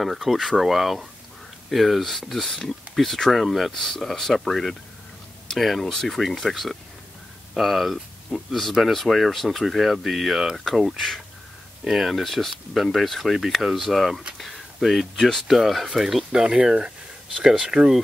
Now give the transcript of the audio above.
On our coach for a while is this piece of trim that's separated, and we'll see if we can fix it. This has been this way ever since we've had the coach, and it's just been basically because they just, if I look down here, it's got a screw.